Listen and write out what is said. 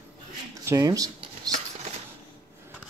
James.